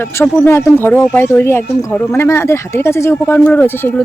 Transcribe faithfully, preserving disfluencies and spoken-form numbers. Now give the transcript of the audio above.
সম্পূর্ণ একদম ঘরোয়া উপায়ে তৈরি, একদম ঘরোয়া, মানে আমাদের হাতের কাছে যে উপকরণগুলো রয়েছে সেগুলো।